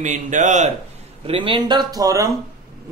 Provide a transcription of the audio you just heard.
Remainder theorem.